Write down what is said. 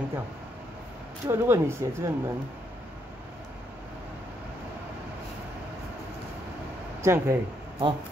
掉。就如果你写这个能，这样可以哦。